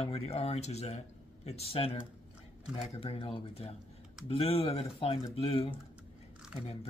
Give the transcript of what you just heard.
Where the orange is at its center, and I can bring it all the way down. Blue, I'm going to find the blue and then